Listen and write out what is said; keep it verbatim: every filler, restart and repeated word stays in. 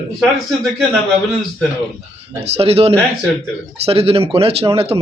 ಸ್ವಾಗತಿಸಿದ್ದಕ್ಕೆ ನಾನು ಅಭಿನಂದಿಸ್ತೇನೆ ಅವ್ರನ್ನ. ಸರ್, ಇದು ನಿಮ್ಮ thanks ಹೇಳ್ತೇವೆ. ಸರ್, ಇದು ನಿಮ್ಮ ಕೊನೆ ಚುನಾವಣೆ ಅಥವಾ?